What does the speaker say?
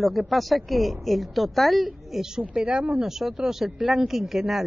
Lo que pasa que el total superamos nosotros el plan quinquenal.